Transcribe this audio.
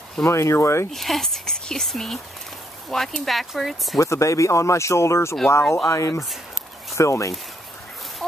Am I in your way? Yes, excuse me. Walking backwards. With the baby on my shoulders while I'm filming.